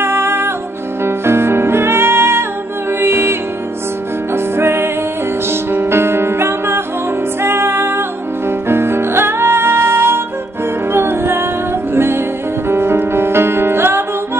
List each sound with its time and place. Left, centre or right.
0.0 s music: right
4.6 s music: right